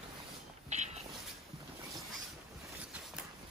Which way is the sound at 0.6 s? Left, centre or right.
Centre.